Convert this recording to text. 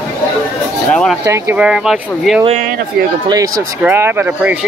And I want to thank you very much for viewing. If you could please subscribe, I'd appreciate it.